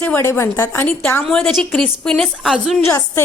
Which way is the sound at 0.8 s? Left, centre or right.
Left.